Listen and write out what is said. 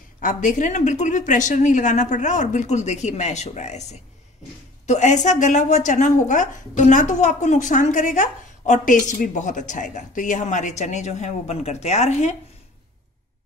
आप देख रहे हैं ना, बिल्कुल भी प्रेशर नहीं लगाना पड़ रहा और बिल्कुल देखिए मैश हो रहा है ऐसे। तो ऐसा गला हुआ चना होगा तो ना तो वो आपको नुकसान करेगा और टेस्ट भी बहुत अच्छा आएगा। तो ये हमारे चने जो हैं वो बनकर तैयार हैं।